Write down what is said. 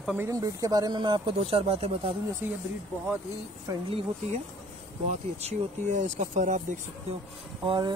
Pomeranian breed के बारे में मैं आपको दो चार बातें बता दूं। जैसे ये ब्रीड बहुत ही फ्रेंडली होती है, बहुत ही अच्छी होती है। इसका फर आप देख सकते हो और।